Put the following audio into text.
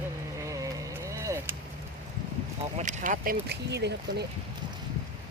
ออกมาช้าเต็มที่เลยครับตัวนี้